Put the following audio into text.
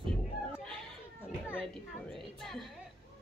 I'm not ready for it.